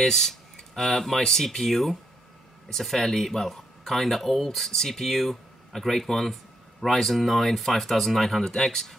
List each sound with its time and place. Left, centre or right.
0.0 s speech: centre